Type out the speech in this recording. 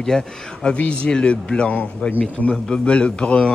Ugye a Vigée Le Blanc, vagy mit tudom, Le Brun.